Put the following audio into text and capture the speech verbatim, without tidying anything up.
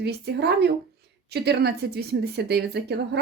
двісті грамів, чотирнадцять вісімдесят дев'ять за кілограм.